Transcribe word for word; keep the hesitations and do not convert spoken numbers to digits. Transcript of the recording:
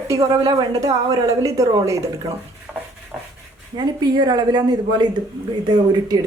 കട്ടി കുറവിലാണ് വേണ്ടത്, ആ ഒരളവിൽ ഇത് റോൾ ചെയ്തെടുക്കണം. ഞാനിപ്പോൾ ഈ ഒരളവിലാണ് ഇതുപോലെ ഇത് ഇത് ഉരുട്ടിയെടുത്തത്.